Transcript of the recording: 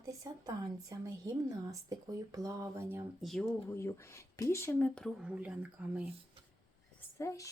Танцями, гімнастикою, плаванням, йогою, пішими прогулянками. Все,